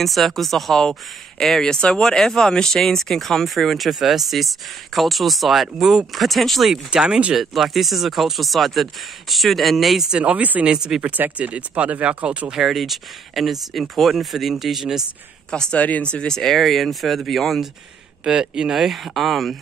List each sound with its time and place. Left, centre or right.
0.0 s speech: centre
6.1 s speech: centre
6.9 s speech: centre
7.3 s speech: centre
10.1 s speech: right
10.7 s speech: centre
11.0 s speech: right
12.4 s speech: centre
15.5 s speech: centre
15.8 s speech: left
16.3 s speech: centre
18.2 s speech: centre